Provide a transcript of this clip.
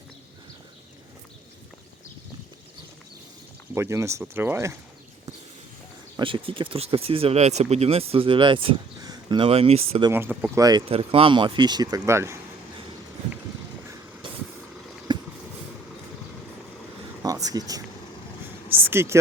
Будівництво триває. Бачиш, як тільки в Трускавці з'являється будівництво, з'являється нове місце, де можна поклеїти рекламу, афіші і так далі. А, скільки. Скільки.